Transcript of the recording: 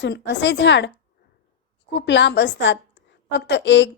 असे झाड खूप लांब असतात. फक्त एक.